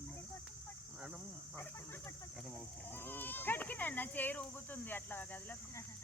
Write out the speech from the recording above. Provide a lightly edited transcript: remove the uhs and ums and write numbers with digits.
ఇక్కడికి నన్న చైర్ ఊగుతుంది అట్లా గదులకు.